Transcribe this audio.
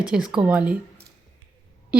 చేసుకోవాలి.